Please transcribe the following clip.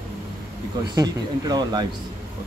Because she entered our lives.